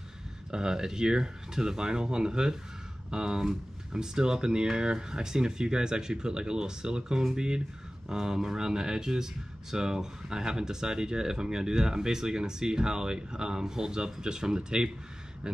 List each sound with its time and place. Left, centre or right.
0.5 s speech: centre